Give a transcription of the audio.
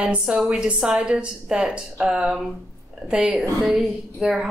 And so we decided that their